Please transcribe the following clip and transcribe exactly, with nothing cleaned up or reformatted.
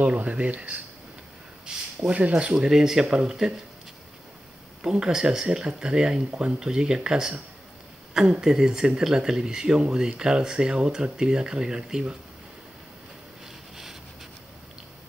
Los deberes. ¿Cuál es la sugerencia para usted? Póngase a hacer la tarea en cuanto llegue a casa, antes de encender la televisión o dedicarse a otra actividad recreativa.